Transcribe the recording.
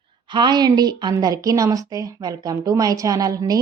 Hi అండి, అందరికీ నమస్తే. Welcome to my channel.